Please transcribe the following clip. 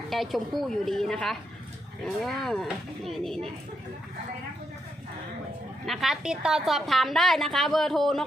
ใจชมพู่อยู่ดีนะคะ นี่นี่นี่ นะคะ ติดต่อสอบถามได้นะคะ เบอร์โทรนก